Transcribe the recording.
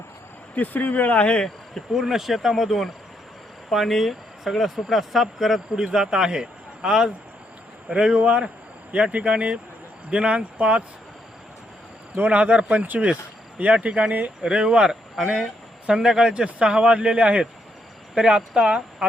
तिसरी वेळ आहे की पूर्ण शेतामधून पाणी सगळं सुपडा साफ करत पुढे जात आहे. आज रविवार, या ठिकाणी दिनांक 5/2025, या ठिकाणी रविवार आणि संध्याकाळचे 6 वाजलेले आहेत. तरी आत्ता.